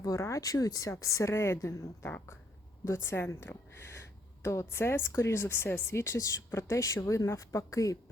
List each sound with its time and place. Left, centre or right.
0.0 s speech: left
2.0 s speech: left